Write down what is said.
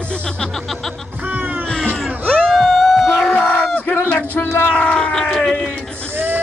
The Rams get electrolytes!